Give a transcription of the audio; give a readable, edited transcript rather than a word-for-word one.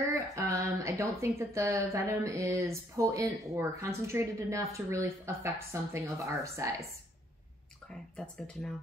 I don't think that the venom is potent or concentrated enough to really affect something of our size. Okay, that's good to know.